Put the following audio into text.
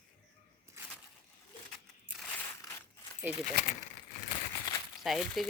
এই যে দেখেন সাইড থেকে।